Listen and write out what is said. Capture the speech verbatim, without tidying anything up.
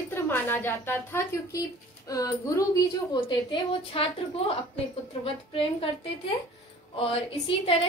माना जाता था, क्योंकि गुरु भी जो होते थे वो छात्र को अपने पुत्रवत प्रेम करते थे। और इसी तरह।